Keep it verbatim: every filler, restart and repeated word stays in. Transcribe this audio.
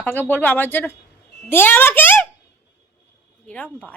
পাপাকে বলবো আমার জন্য দে আমাকে। এরম।